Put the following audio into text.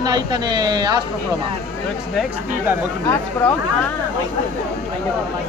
Ήταν άσπρο χρώμα. Το 66 τι ήταν; Άσπρο.